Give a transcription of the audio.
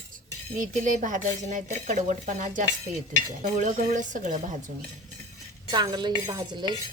मेथी लई भाजायचं नाही तर कडवटपणा जास्त येतो त्याला. गवळं गवळं सगळं भाजून घ्यायचं. चांगलं हे भाजलंय.